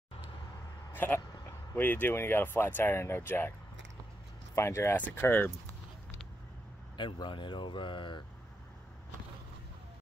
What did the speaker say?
What do you do when you got a flat tire and no jack? Find your ass a curb and run it over.